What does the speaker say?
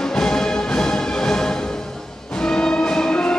(no speech)